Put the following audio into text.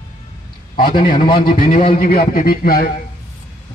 आदरणीय हनुमान जी बेनीवाल जी भी आपके बीच में आए।